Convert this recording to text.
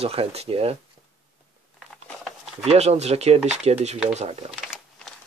Chętnie, wierząc, że kiedyś, kiedyś w nią zagram.